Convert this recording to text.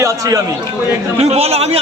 আছি আমি। তুমি বলো আমি।